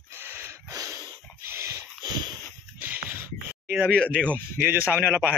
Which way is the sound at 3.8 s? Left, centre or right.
Centre.